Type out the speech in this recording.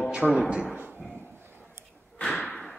Eternity.